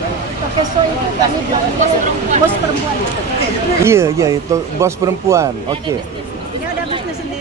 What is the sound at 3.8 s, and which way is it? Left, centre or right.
Speech, centre.